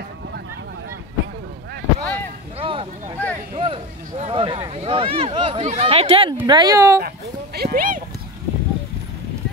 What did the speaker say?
Ayo Dan, Brayo. Ayo Bi.